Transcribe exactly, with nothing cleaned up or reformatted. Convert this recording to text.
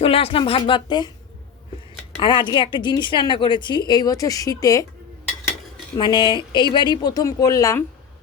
চলে আসলাম ভাত বাড়তে। আর আজকে একটা জিনিস রান্না করেছি এই বছর শীতে, মানে এইবারই প্রথম করলাম।